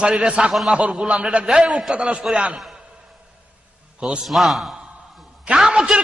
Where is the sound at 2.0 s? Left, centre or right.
Right.